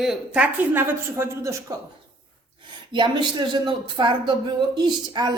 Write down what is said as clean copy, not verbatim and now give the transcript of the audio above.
Takich nawet przychodził do szkoły. Ja myślę, że no, twardo było iść, ale.